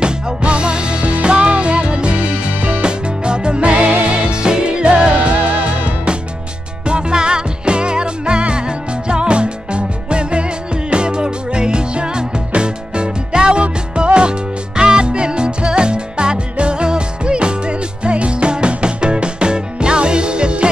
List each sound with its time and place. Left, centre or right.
0.0 s music: right
2.8 s music: right
6.9 s music: right